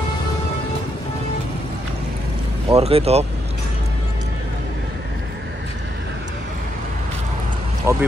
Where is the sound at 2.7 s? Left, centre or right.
Centre.